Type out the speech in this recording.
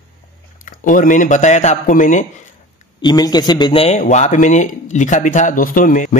और मैंने बताया था आपको मैंने ईमेल कैसे भेजना है, वहां पे मैंने लिखा भी था दोस्तों।